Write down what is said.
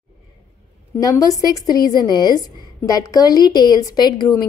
Number 6 reason is that Curly Tailz Pet Grooming